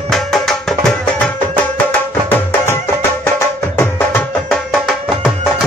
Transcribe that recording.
(no speech)